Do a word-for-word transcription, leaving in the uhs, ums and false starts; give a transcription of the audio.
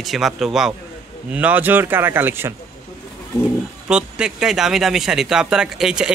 দিচ্ছি মাত্র। ওয়াও, নজর কাড়া কালেকশন, প্রত্যেকটাই দামি দামি শাড়ি। তো আপনারা এই।